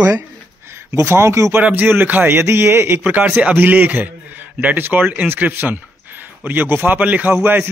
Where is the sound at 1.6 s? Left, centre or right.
Right.